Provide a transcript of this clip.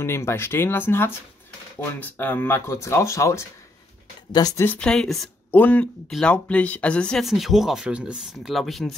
Nebenbei stehen lassen hat und mal kurz raufschaut. Das Display ist unglaublich, also es ist jetzt nicht hochauflösend, es ist, glaube ich, ein